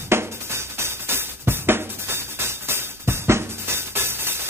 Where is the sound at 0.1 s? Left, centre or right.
Right.